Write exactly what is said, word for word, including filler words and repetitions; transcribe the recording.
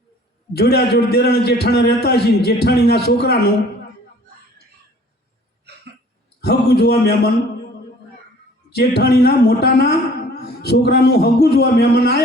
જોડ્યા જોડ દેરાણી જેઠાણી રહેતા છે ને જેઠાણીના છોકરાનું હગું જોવા મહેમાન, જેઠાણીના મોટાના છોકરાનું હગું જોવા મહેમાન.